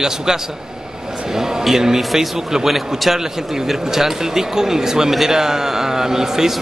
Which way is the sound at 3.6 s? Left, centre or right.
Centre.